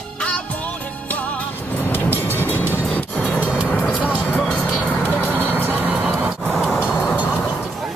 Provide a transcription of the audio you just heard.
I want it from. It's almost every girl in town.